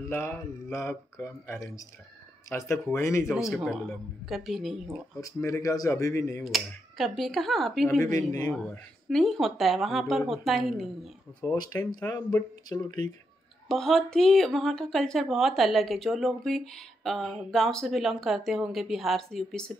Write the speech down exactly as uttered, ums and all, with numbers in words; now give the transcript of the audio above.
Love कम arrange था, आज तक हुआ ही नहीं था उसके पहले लव में। कभी नहीं हुआ। और मेरे ख्याल से अभी भी नहीं हुआ है। कभी कहाँ, अभी, अभी भी नहीं हुआ है। नहीं होता है वहाँ पर, होता ही नहीं है। फर्स्ट टाइम था, बट चलो ठीक है। बहुत ही वहाँ का कल्चर बहुत अलग है। जो लोग भी गांव से बिलोंग करते होंगे, बिहार से, यूपी से।